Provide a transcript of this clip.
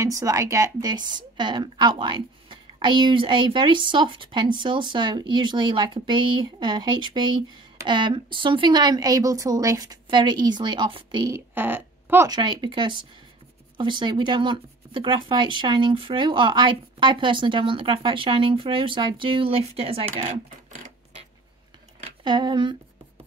So that I get this outline. I use a very soft pencil, so usually like a B, a HB, something that I'm able to lift very easily off the portrait, because obviously we don't want the graphite shining through, or I personally don't want the graphite shining through, so I do lift it as I go.